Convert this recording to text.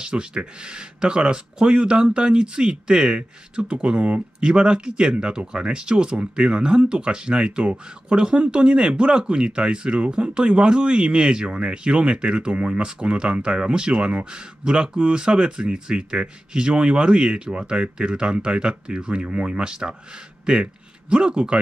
として。だから、こういう団体について、ちょっとこの、茨城県だとかね、市町村っていうのは何とかしないと、これ本当にね、部落に対する本当に悪いイメージをね、広めてると思います、この団体は。むしろ部落差別について非常に悪い影響を与えてる団体だっていうふうに思いました。で、部落